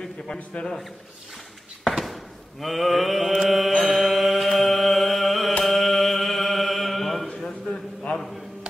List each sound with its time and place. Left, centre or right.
0.0 s a man's voice: centre
1.9 s a sound: centre
2.6 s mantra: centre
3.8 s music: centre
5.6 s mantra: centre
7.2 s a sound: centre